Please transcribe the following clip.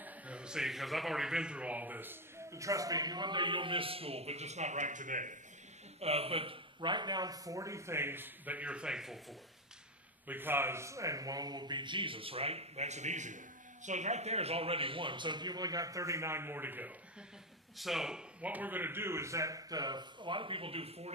See, because I've already been through all this. And trust me, one day you'll miss school, but just not right today. But write down 40 things that you're thankful for. Because, and one will be Jesus, right? That's an easy one. So right there is already one. So you've only got 39 more to go. So what we're going to do is that a lot of people do 40.